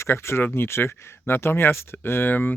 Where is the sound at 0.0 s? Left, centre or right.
Left.